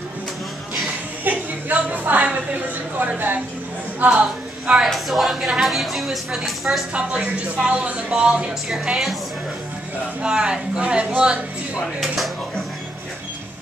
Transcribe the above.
You'll be fine with him as your quarterback. All right, so what I'm going to have you do is for these first couple, you're just following the ball into your hands. All right, go ahead. 1, 2, 3.